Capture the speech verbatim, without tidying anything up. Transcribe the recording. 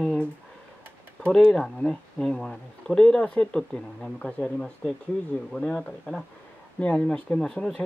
ー、トレーラーのね、えー、ものです。トレーラーセットっていうのがね、昔ありまして、きゅうじゅうごねんあたりかな、にありまして、まあ、そのセッ